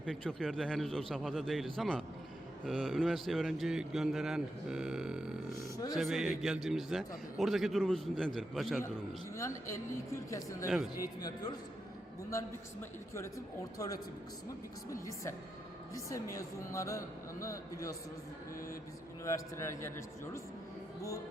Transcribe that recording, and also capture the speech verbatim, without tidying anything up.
Pek çok yerde henüz o safhada değiliz ama e, üniversite öğrenci gönderen e, seviyeye Şöyle söyleyeyim. geldiğimizde Tabii. oradaki durumumuz nedir? Başarı Dünya- durumumuz. Dünyanın elli iki ülkesinde Evet. biz eğitim yapıyoruz. Bunların bir kısmı ilköğretim, orta öğretim kısmı, bir kısmı lise. Lise mezunlarını biliyorsunuz e, biz üniversitelere yerleştiriyoruz. Bu